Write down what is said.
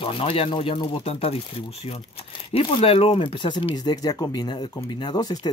¿no? Ya no hubo tanta distribución. Y pues luego me empecé a hacer mis decks ya combinados. Este